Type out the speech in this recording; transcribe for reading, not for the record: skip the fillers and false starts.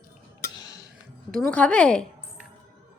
দুনু খাবে?